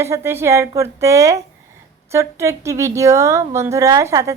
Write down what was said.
সাথে শেয়ার করতে ছোট্ট একটি ভিডিও। বন্ধুরা সাথে।